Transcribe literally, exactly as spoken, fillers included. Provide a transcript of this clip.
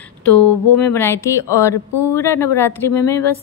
तो वो मैं बनाई थी। और पूरा नवरात्रि में मैं बस।